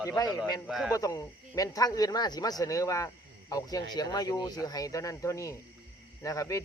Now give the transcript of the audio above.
พี่ไพแม่นคือบ่ต้องแม่นทางอื่นมาสิมาเสนอว่าเอาเคียงเสียงมาอยู่สิให้เท่านั้นเท่านี้นะครับ